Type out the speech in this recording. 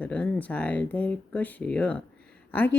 잘 될 것이요. 악이.